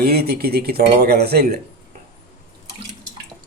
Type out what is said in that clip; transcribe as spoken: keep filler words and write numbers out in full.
ಈ ತಿಕ್ಕಿ ತಿಕ್ಕಿ ತೊಳೆಯುವ ಕೆಲಸ ಇಲ್ಲ.